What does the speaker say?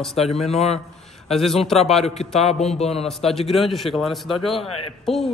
cidade menor. Às vezes um trabalho que tá bombando na cidade grande, chega lá na cidade, ó, é